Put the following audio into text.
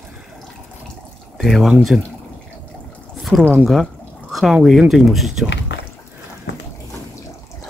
대왕전, 수로왕과 허황옥의 영정이 모시죠.